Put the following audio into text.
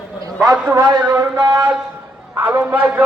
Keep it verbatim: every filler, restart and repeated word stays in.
বাচ্চু ভাই রহিনাথ, আলম ভাই।